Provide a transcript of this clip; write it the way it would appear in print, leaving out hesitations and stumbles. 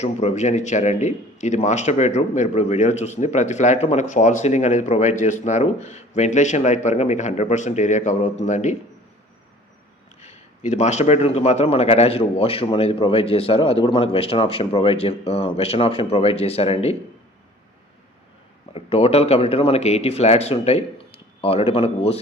Room provision ఇచ్చారండి. ఇది master bedroom. మీరు ఇప్పుడు వీడియోలో చూస్తుంది. ప్రతి ఫ్లాట్లో మనకు ఫాల్ సీలింగ్ అనేది ప్రొవైడ్ చేస్తున్నారు. వెంటిలేషన్, లైట్ పరంగా మీకు 100% ఏరియా కవర్ అవుతుందండి. ఇది మాస్టర్ బెడ్రూమ్కి మాత్రం మనకు అటాచ్డ్ వాష్రూమ్ అనేది ప్రొవైడ్ చేశారు. అది కూడా మనకు western option provide చేశారండి. టోటల్ కమ్యూనిటీలో మనకి 80 ఫ్లాట్స్ ఉంటాయి. ఆల్రెడీ మనకు ఓసీ.